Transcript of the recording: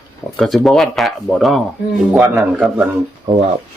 ก็สิบ่วันพระบ่เนาะ ก่อนนั้นกับมัน เพราะว่า